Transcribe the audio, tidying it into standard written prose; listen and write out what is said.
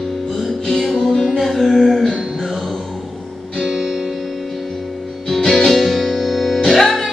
But you will never know.